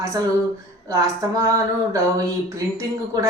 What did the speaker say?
అసలు అస్తమాను ఈ ప్రింటింగ్ కూడా.